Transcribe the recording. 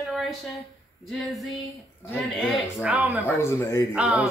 Generation, Gen Z, Gen X. I don't remember. I was in the 80s.